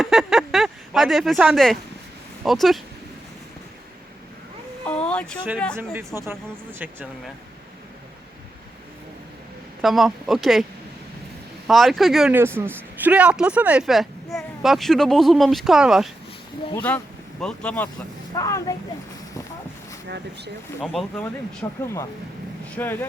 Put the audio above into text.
Hadi Efe sen de. Otur. Oo, çok Şöyle bizim bir fotoğrafımızı da çek canım ya. Tamam, okey. Harika görünüyorsunuz. Şuraya atlasana Efe. Bak şurada bozulmamış kar var. Buradan balıklama atla. Tamam, bekle. Nerede bir şey yok. Ama balıklama değil mi? Çakılma. Şöyle.